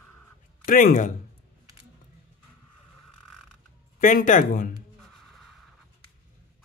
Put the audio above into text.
Triangle, pentagon.